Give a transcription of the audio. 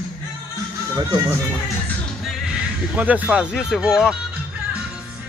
Você vai tomando uma. E quando eles fazem isso, eu vou, ó.